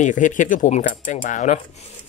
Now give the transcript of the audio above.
นี่ก็เฮ็ดคือผมครับ แต่งบาเอาเนาะ